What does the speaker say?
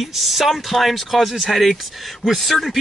Sometimes causes headaches with certain people.